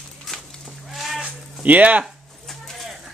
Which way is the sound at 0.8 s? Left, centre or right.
Centre.